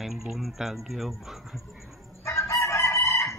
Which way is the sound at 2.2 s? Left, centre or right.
Left.